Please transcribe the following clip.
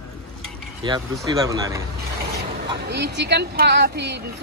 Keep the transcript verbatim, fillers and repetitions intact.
ये आप दूसरी बार बना रहे हैं। ये चिकन थी।